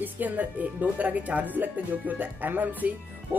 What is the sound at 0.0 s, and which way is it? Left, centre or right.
Speech, right.